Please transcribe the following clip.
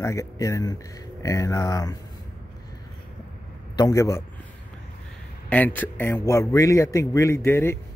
And don't give up. And what really, I think really did it.